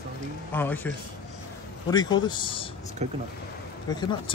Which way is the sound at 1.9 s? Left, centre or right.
Centre.